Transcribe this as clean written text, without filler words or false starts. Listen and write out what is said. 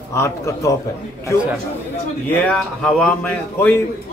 Art का top है। क्यों? ये हवा में कोई।